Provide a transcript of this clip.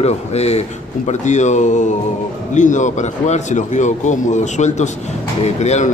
Un partido lindo para jugar, se los vio cómodos, sueltos, crearon.